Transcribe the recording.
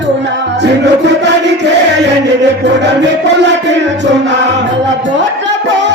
చినుకు తడి చేయనిది పుడమి పులకించునా. బోట్ల.